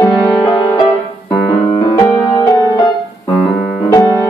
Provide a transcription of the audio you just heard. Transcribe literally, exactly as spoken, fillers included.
(no speech)